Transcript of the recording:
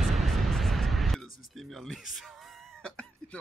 Sam se ispričao da sam snimio, ali nisam.